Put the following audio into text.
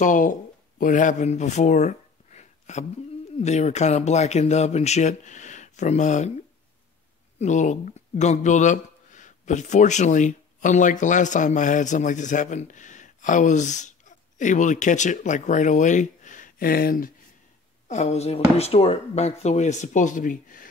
Saw what happened before. They were kind of blackened up and shit from a little gunk buildup. But fortunately, unlike the last time I had something like this happen, I was able to catch it like right away, and I was able to restore it back to the way it's supposed to be.